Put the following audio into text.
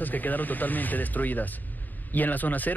Que quedaron totalmente destruidas. Y en la zona cero.